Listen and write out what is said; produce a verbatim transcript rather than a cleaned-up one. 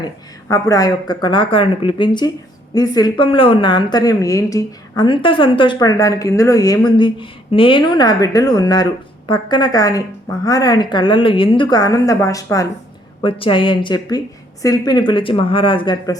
అప్పుడు ఆ యొక్క కళాకారుని పిలిపించి, ఈ శిల్పంలో ఉన్న ఆంతర్యం ఏంటి? అంత సంతోషపడడానికి ఇందులో ఏముంది? నేను నా బిడ్డలు ఉన్నారు పక్కన, కానీ మహారాణి కళ్ళల్లో ఎందుకు ఆనంద బాష్పాలు వచ్చాయి అని చెప్పి శిల్పిని పిలిచి మహారాజు గారు.